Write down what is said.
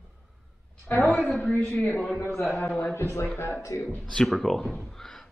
I always appreciate windows that have ledges like that too. Super cool.